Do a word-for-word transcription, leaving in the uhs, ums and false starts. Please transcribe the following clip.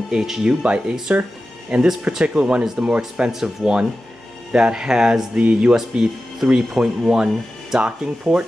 H U by Acer. And this particular one is the more expensive one that has the U S B three point one docking port.